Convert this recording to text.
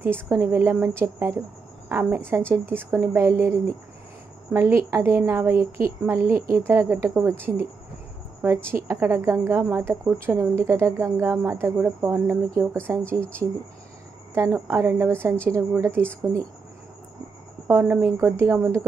తీసుకొని వెళ్ళమని చెప్పారు. ఆమె సంచిని తీసుకొని బయలుదేరింది. మళ్ళీ అదే నావ ఎక్కి మళ్ళీ ఈతల గట్టుకు వచ్చింది. వచ్చి అక్కడ గంగామాత కూర్చొని ఉంది కదా, గంగామాత కూడా పౌర్ణమికి ఒక సంచి ఇచ్చింది. తను ఆ రెండవ సంచిని కూడా తీసుకుంది. పౌర్ణమి ఇంకొద్దిగా ముందుకు.